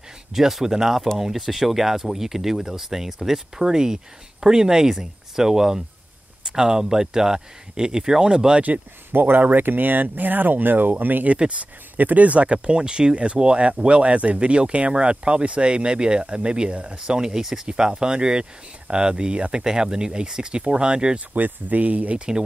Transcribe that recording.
just with an iPhone, just to show guys what you can do with those things, because it's pretty, pretty amazing. So, but if you're on a budget, what would I recommend? Man, I don't know. I mean, if it is like a point shoot as well as a video camera, I'd probably say maybe a Sony A6500. I think they have the new A6400s with the 18 to